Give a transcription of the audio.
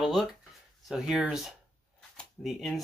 A look. So here's the